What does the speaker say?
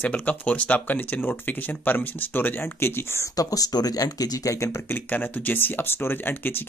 का four star का नीचे notification, permission, storage and cache, तो आपको storage and cache के आइकन पर क्लिक करना है। तो जैसे ही आप storage and cache के